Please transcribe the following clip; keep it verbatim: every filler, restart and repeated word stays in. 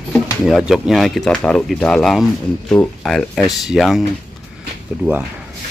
Ini ya, joknya kita taruh di dalam untuk A L S yang kedua.